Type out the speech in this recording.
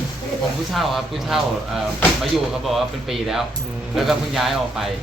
ผมผู้เช่าครับผู้เช่ามาอยู่เขาบอกว่าเป็นปีแล้ว แล้วก็เพิ่งย้ายออกไป